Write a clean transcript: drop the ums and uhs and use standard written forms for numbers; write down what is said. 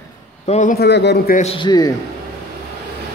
Então nós vamos fazer agora um teste de